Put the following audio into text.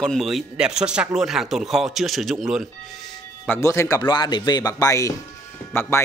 Còn mới đẹp xuất sắc luôn, hàng tồn kho chưa sử dụng luôn. Bác mua thêm cặp loa để về bác bay.